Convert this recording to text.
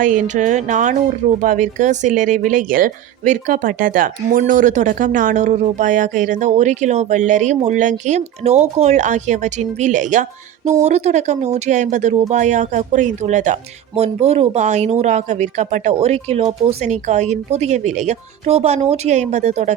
இன்று 400 ரூபாவிற்கு சில்லறை விலையில் விற்கப்பட்டது. 300 தொடக்கம் 400 ரூபாயாக இருந்த ஒரு கிலோ வெள்ளரி, முள்ளங்கி, நோகோல் ஆகியவற்றின் விலை 100 தொடக்கம் 150 ரூபாயாக குறைந்துள்ளது. முன்பு ரூபாய் 500ஆக விற்கப்பட்ட ஒரு கிலோ பூசணிக்காயின் புதிய விலை ரூபாய் 150 தொடக்கம்.